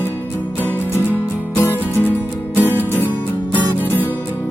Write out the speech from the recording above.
(no speech)